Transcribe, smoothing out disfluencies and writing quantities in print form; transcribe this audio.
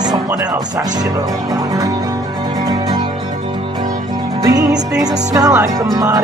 Someone else, I shiver. These days I smell like the Mardi.